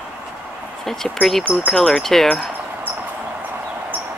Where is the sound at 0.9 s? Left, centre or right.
Centre.